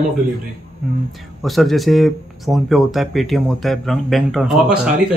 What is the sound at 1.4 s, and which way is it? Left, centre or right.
Speech, centre.